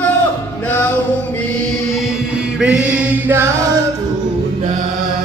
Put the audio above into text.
Na umibig na tunay.